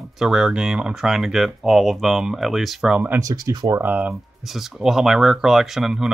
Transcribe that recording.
It's a rare game. I'm trying to get all of them, at least from N64 on. This will help my rare collection, and who